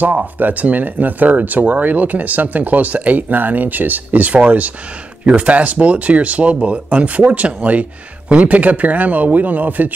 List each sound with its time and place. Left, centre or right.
0.0 s speech: right